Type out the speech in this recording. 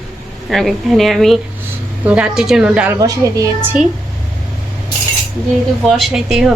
এখানে আমি রাতের জন্য ডাল বসিয়ে দিয়েছি, যেহেতু বসাইতেই হবে।